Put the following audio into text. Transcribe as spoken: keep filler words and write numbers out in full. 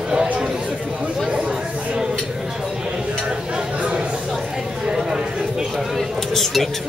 Sweet.